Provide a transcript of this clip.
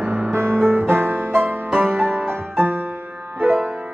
(no speech)